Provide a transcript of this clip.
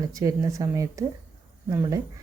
തിളച്ച് വരുന്ന സമയത്ത് നമ്മുടെ